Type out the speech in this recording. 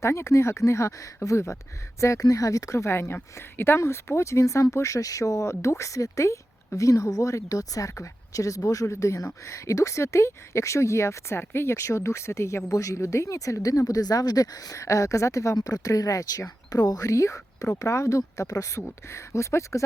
Остання книга, книга Вивод. Це книга Відкровення. І там Господь, він сам пише, що Дух Святий, він говорить до церкви через Божу людину. І Дух Святий, якщо є в церкві, якщо Дух Святий є в Божій людині, ця людина буде завжди казати вам про три речі: про гріх, про правду та про суд. Господь сказав.